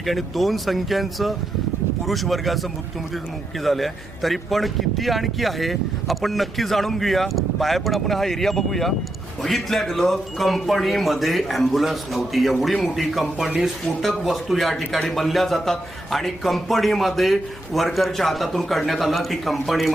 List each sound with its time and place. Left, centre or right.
0.0 s speech: centre